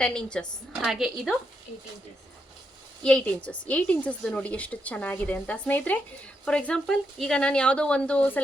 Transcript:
10 inches. ಹಾಗೆ ಇದು 8 inches. 8 ಇಂಚಸ್ದು ನೋಡಿ ಎಷ್ಟು ಚೆನ್ನಾಗಿದೆ ಅಂತ ಸ್ನೇಹಿತರೆ. ಫಾರ್ ಎಕ್ಸಾಂಪಲ್, ಈಗ ನಾನು ಯಾವುದೋ ಒಂದು.